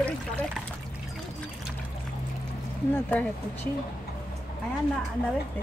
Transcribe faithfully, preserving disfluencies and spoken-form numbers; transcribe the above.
No traje cuchillo. Allá anda, anda, vete.